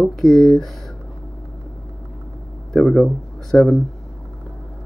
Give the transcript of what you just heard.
Focus. There we go. 7.